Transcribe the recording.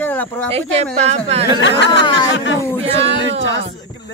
La prueba. Es que papá. Ay, pucha.